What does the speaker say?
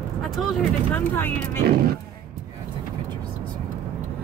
I told her to come tell you to video her. Yeah, I take pictures too.